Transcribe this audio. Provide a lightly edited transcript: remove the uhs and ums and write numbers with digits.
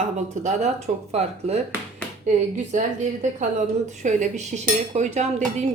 Kahvaltıda da çok farklı. Güzel. Geride kalanını şöyle bir şişeye koyacağım. Dediğim